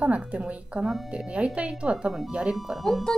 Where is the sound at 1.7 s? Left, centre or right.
Centre.